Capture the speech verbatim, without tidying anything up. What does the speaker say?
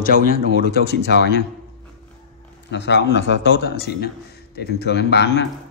Trâu nhá, đồng hồ đồ trâu xịn sò nhá. Nó sao cũng là sao tốt á, xịn á. Thì thường thường em bán á.